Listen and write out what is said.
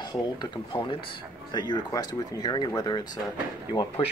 Hold the components that you requested within your hearing aid, whether it's you want push.